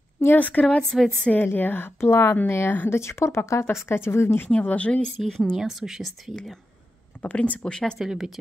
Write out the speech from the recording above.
Не раскрывать свои цели, планы до тех пор, пока, так сказать, вы в них не вложились и их не осуществили. По принципу счастья любить.